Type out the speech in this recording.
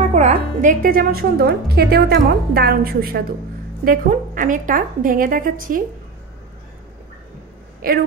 পাকোড়া দেখতে যেমন সুন্দর, খেতেও তেমন দারুণ সুস্বাদু। দেখুন, আমি একটা ভেঙে দেখাচ্ছি। এর